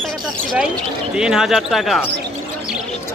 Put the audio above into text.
টাকা চাচ্ছি ভাই। 3000 টাকা।